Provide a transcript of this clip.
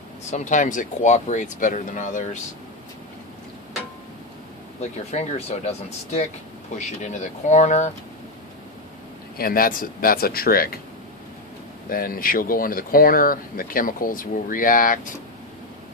Sometimes it cooperates better than others. Lick your finger so it doesn't stick. Push it into the corner. And that's a trick. Then she'll go into the corner, and the chemicals will react.